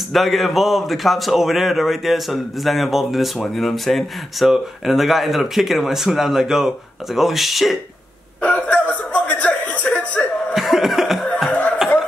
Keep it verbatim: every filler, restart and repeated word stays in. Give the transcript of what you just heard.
Not get involved. The cops are over there, they're right there, so let's not get involved in this one, you know what I'm saying? So, and then the guy ended up kicking him as soon as I let go. I was like, oh shit. That was some fucking Jackie Chan shit.